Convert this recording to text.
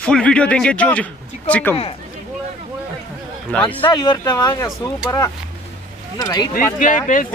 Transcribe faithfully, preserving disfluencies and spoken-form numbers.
Full video देंगे जो जो चिकम। வந்தா இவர்ட்ட வாங்க, சூப்பரா. This guy best.